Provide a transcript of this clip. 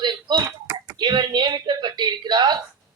இவர் நியமிக்கப்பட்டிருக்கிறார்.